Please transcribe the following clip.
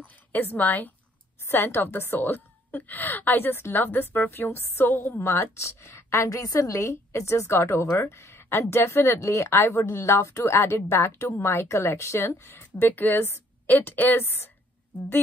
Is my scent of the soul. I just love this perfume so much, and recently it just got over, and definitely I would love to add it back to my collection because it is the